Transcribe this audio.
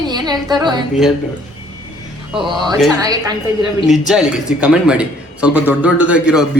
ಏನ್ ಹೇಳ್ತಾರೋ. ಬಿಯರ್ಡ್ ನೋಡಿ. ಓ, ಚೆನ್ನಾಗಿ ಕಾಣ್ತಾ ಇದೀರಾ ಬಿಡಿ. ನಿಜ ಹೇಳಿ, ಕಮೆಂಟ್ ಮಾಡಿ. ಸ್ವಲ್ಪ ದೊಡ್ಡ ದೊಡ್ಡದಾಗಿರೋ.